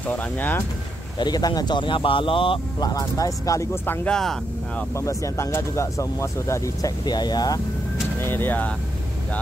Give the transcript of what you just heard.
Corannya. Jadi kita ngecornya balok, plat lantai sekaligus tangga. Nah, pembersihan tangga juga semua sudah dicek dia ya. Ini dia.